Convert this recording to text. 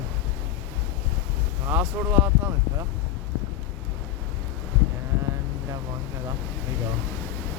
കാസർഗോഡ് ഭാഗത്താണ്. എന്റെ മോനതാ.